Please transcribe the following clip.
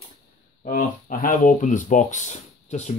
I have opened this box just to